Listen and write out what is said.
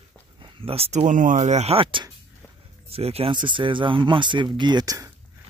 The stone wall is hot. So you can see there's a massive gate.